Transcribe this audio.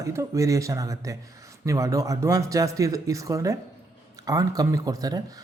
ಇದು ವೇರಿಯೇಷನ್ ಆಗುತ್ತೆ. ನೀವು ಅಡ್ವಾನ್ಸ್ ಜಾಸ್ತಿ ಇಸ್ಕೊಂಡ್ರೆ ಆನ್ ಕಮ್ಮಿ ಕೊಡ್ತಾರೆ.